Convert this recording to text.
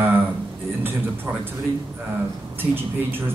In terms of productivity, TGP, Tourism.